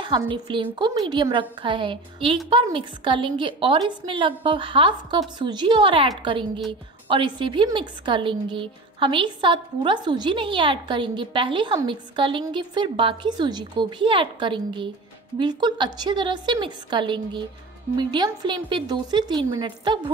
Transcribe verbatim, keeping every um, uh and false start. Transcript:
हमने फ्लेम को मीडियम रखा है। एक बार मिक्स कर लेंगे और इसमें लगभग हाफ कप सूजी और ऐड करेंगे और इसे भी मिक्स कर लेंगे। हम एक साथ पूरा सूजी नहीं ऐड करेंगे, पहले हम मिक्स कर लेंगे फिर बाकी सूजी को भी ऐड करेंगे। बिल्कुल अच्छी तरह से मिक्स कर लेंगे। मीडियम फ्लेम पे दो से तीन मिनट तक।